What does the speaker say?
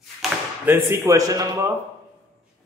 Then see question number.